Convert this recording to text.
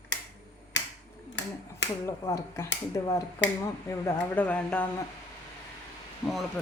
Full വർക്കാണ്. ഇത് വർക്കൊന്നും ഇവിടെ അവിടെ വേണ്ടാന്ന് മോള്.